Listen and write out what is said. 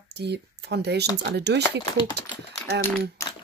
Die Foundations alle durchgeguckt.